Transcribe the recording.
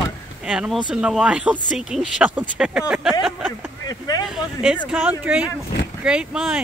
Animals in the wild seeking shelter. Well, if man wasn't here, It's called Great Minds.